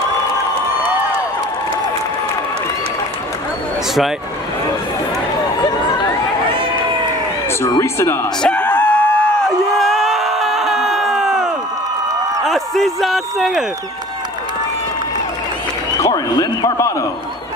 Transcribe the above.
That's right. Cerise. Yeah! I see that second. Corey Lynn Barbado.